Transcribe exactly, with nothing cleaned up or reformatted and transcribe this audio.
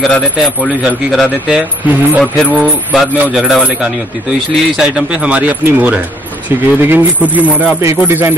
करा देते हैं, पॉलिश हल्की करा देते हैं और फिर वो बाद में वो झगड़ा वाली कहानी होती है। तो इसलिए इस आइटम पे हमारी अपनी मोहर है। ठीक है, ये देखिए इनकी खुद की मोहर है। आप एक और डिजाइन।